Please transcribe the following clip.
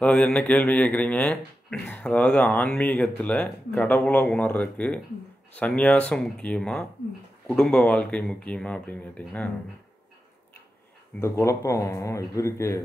அதாவது என்ன கேள்வி கேட்குறீங்க? அதாவது ஆன்மீகத்தில் கடவுளை உணர்றதுக்கு சந்நியாசம் முக்கியமா, குடும்ப வாழ்க்கை முக்கியமா அப்படின்னு கேட்டிங்கன்னா, இந்த குழப்பம் இவருக்கு.